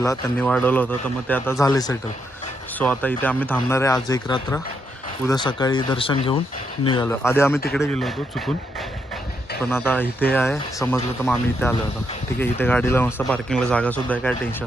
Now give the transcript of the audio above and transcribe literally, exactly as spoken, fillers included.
त्यांनी वाढवलं होतं, तर मग ते आता झाले सेटल. सो आता इथे आम्ही थांबणार आहे आज एक रात्र. उद्या सकाळी दर्शन घेऊन निघालो. आधी आम्ही तिकडे गेलो होतो चुकून, पण आता इथे आहे समजलं, तर मग आम्ही इथे आलो आता. ठीक आहे, इथे गाडीला मस्त पार्किंगला जागा सुद्धा आहे, काय टेन्शन.